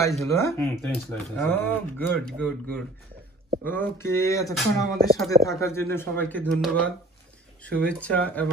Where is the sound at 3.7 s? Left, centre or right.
Centre.